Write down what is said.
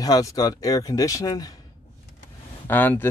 It has got air conditioning and the